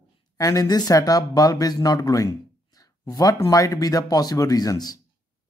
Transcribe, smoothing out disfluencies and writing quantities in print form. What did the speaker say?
And in this setup bulb is not glowing. What might be the possible reasons?